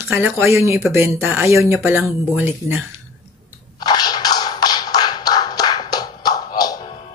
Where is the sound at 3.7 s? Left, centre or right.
Centre.